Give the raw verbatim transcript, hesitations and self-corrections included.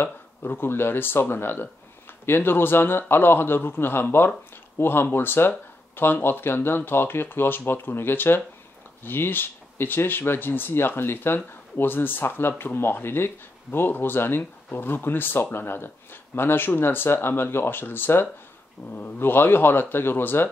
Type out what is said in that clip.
Rukunlari hisoblanadi. Endi ro'zani alohida rukni ham bor. U ham bo'lsa tong otgandan toki quyosh botgunigacha yeyish, ichish va jinsiy yaqinlikdan o'zini saqlab turmoqlik bu ro'zaning rukni hisoblanadi. Mana shu narsa amalga oshirilsa, lug'aviy holatdagi ro'za.